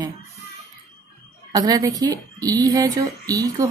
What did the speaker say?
अगला देखिए ई है, जो ई को।